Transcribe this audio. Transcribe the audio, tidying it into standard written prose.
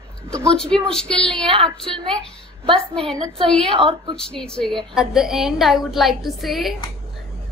तो कुछ भी मुश्किल नहीं है एक्चुअल में, बस मेहनत चाहिए और कुछ नहीं चाहिए। At the end I would like to say.